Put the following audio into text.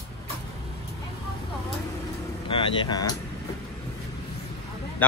À vậy hả?